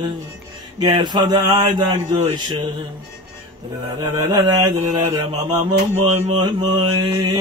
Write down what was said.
געלט פאר די עדה הקדושה.